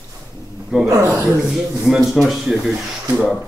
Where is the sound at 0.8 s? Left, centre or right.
Right.